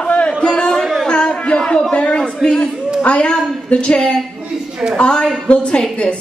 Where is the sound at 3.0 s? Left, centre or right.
Left.